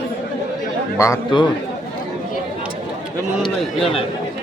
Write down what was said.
72।